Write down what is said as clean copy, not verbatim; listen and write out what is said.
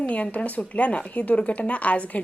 नियंत्रण सुटल्यानं ही दुर्घटना आज घडली.